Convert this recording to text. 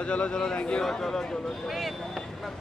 चलो चलो, thank you. चलो चलो।